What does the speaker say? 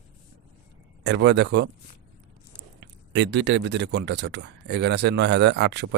এরপরে দেখো এই দুইটার ভিতরে কোনটা ছোট, এখানে আছে 9800।